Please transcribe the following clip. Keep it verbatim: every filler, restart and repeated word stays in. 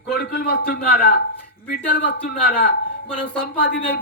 కొడుకులు వస్తున్నారా, బిడ్డలు వస్తున్నారా, మనం సంపాదించిన.